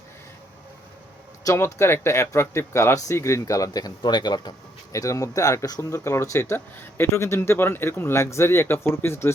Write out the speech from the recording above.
চমৎকার একটা attractive colour, sea green colour. দেখেন টরে কালারটা, এটার মধ্যে আরেকটা সুন্দর কালার হচ্ছে এটা। এটাও কিন্তু নিতে পারেন। এরকম লাক্সারি একটা 4 পিস ড্রেস।